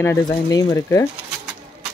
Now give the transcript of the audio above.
டிசைன்லேயும் இருக்குது.